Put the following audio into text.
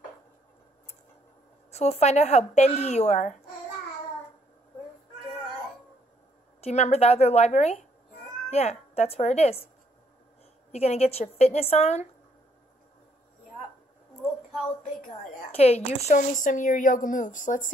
So we'll find out how bendy you are. Do you remember the other library? Yeah, that's where it is. You gonna get your fitness on? Yeah. Look how big I am. Okay, you show me some of your yoga moves. Let's see.